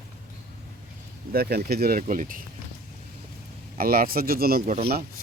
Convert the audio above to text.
দেখেন খেজুরের কোয়ালিটি, আল্লাহ আশ্চর্যজনক ঘটনা।